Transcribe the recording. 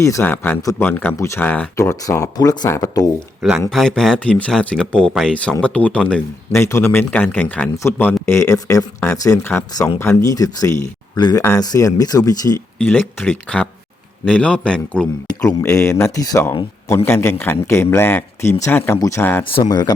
ที่สหพันธ์ฟุตบอลกัมพูชา ตรวจสอบผู้รักษาประตู หลังพ่ายแพ้ทีมชาติสิงคโปร์ไป 2 ประตูต่อ 1 ในทัวร์นาเมนต์การแข่งขันฟุตบอล AFF อาเซียนคัพ 2024 หรืออาเซียนมิตซูบิชิอิเล็กทริกคัพในรอบแบ่งกลุ่มกลุ่ม A นัดที่ 2 ผลการแข่งขันเกมแรก ทีมชาติกัมพูชาเสมอกับ